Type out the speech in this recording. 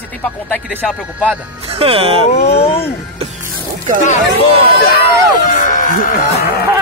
Você tem pra contar que deixar ela preocupada?